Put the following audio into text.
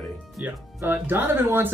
Yeah. Donovan wants